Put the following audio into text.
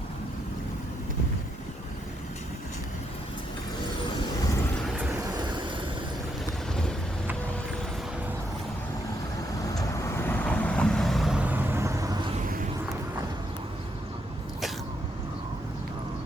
(no speech)